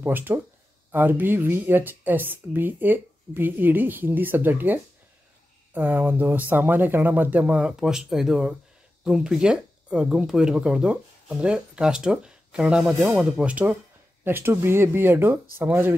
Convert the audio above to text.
Post RBVHS BA BEd Hindi ಸಬ್ಜೆಕ್ಟ್ಗೆ ಒಂದು ಸಾಮಾನ್ಯ ಕನ್ನಡ ಮಾಧ್ಯಮ ಪೋಸ್ಟ್ ಇದು ಗುಂಪಿಗೆ ಗುಂಪು ಇರಬೇಕು ಅವ್ರದ್ದು, ಅಂದರೆ ಕಾಸ್ಟು ಕನ್ನಡ ಮಾಧ್ಯಮ ಒಂದು post. Next BA B.Ed ಸಮಾಜ.